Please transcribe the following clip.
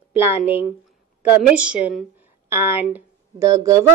Planning Commission and the